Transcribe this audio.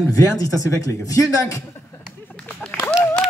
Während ich das hier weglege. Vielen Dank!